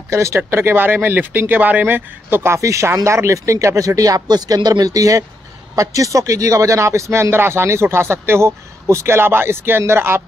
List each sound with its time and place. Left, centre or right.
0.1 s a man's voice: right